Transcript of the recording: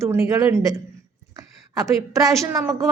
തുണികളുണ്ട്. അപ്പോൾ ഇപ്രാവശ്യം നമുക്ക്.